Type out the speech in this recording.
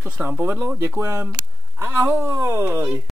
To se nám povedlo, děkujem. Ahoj!